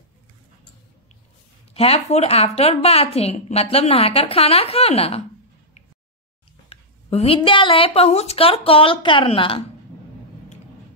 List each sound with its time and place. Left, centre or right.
1.7 s a woman's voice: centre
6.7 s speech: centre